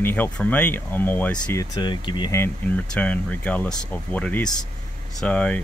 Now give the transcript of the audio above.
Any help from me, I'm always here to give you a hand in return, regardless of what it is. So.